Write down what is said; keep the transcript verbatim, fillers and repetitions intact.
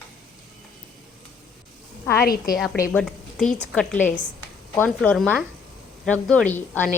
આ રીતે આપણે બધી જ કટલેસ કોર્નફ્લોરમાં રગદોળી અને.